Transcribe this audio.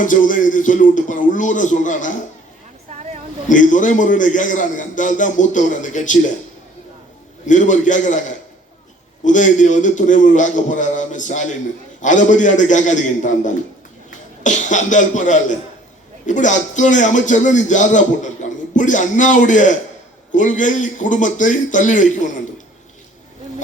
உதயநிதி சொல்லி விட்டு போறான். உள்ளூர்ல சொல்றானா? நீ துரைமுருகனை கேட்கறானுங்க, அந்த ஆள் தான் மூத்தவர் அந்த கட்சியில. நிருபர் கேட்கறாங்க, உதயநிதியை வந்து துணை முதல்வர் ஆக்க போறாராமே ஸ்டாலின், அதை பத்தி யார்ட்ட கேட்காதீங்கன்ட்டான் அந்த ஆள். அந்த ஆள் பரவாயில்ல. இப்படி அத்தனை அமைச்சர்கள் நீ ஜால்ரா போட்டு இருக்காங்க. இப்படி அண்ணாவுடைய கொள்கை குடும்பத்தை தள்ளி வைக்கணும்.